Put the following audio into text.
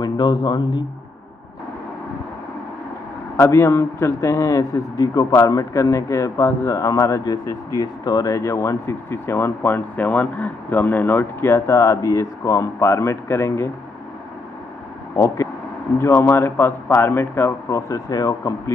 Windows only. अभी हम चलते हैं SSD को फॉर्मेट करने के पास। हमारा जो SSD storage है 167.7 जो हमने नोट किया था, अभी इसको हम फॉर्मेट करेंगे। ओके, जो हमारे पास फॉर्मेट का प्रोसेस है वो कंप्लीट।